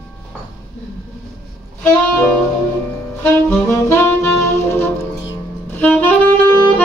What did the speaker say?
(no speech)